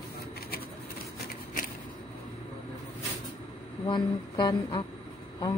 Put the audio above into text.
One can ang.